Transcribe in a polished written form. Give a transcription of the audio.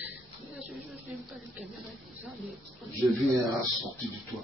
Je n'aime pas les caméras comme ça, mais... J'ai vu un rat sortir de toi.